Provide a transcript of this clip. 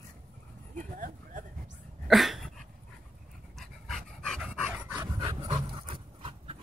We love brothers.